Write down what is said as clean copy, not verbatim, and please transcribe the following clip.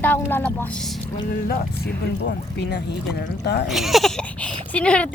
Taong lalabas. Malala, si Bonbon, pinahiga na ng tae. Sinurot.